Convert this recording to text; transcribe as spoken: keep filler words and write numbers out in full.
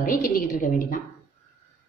வரையும் கிண்டிக்கிட்டு இருக்க வேண்டியதான்.